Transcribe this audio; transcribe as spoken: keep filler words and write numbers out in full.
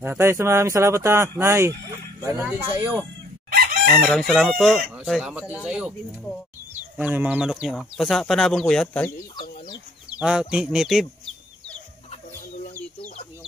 Ah, tay, maraming salamat ha, Nay. Ganon din sa iyo. Ah, maraming salamat po. Tay. Ah, salamat din sa iyo. Yan yung mga manok niya. Oh. Pasa, panabong po yan, tay. Hindi, pang ano, Ah, ni- native. pang ano lang dito. Yung